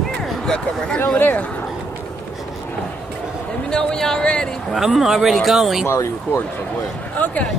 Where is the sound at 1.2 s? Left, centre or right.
Left.